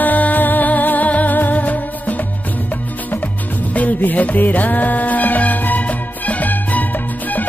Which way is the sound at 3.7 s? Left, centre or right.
Left.